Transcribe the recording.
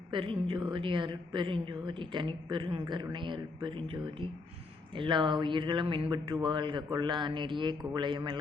பெருஞ்சோதி அருட்பெருஞ்சோதி தனிப்பெருங்கருணை அருட்பெருஞ்சோதி. எல்லா உயிர்களும் இன்புற்று வாழ்க. கொல்லா நெறியே குவளையமெல்லாம்.